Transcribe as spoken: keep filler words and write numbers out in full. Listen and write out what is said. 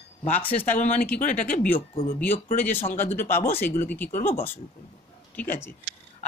ভাগশেষ থাকবে মানে কি করে এটাকে বিয়োগ করবো, বিয়োগ করে যে সংখ্যা দুটো পাবো সেগুলোকে কি করবো, গসাগু করবো, ঠিক আছে।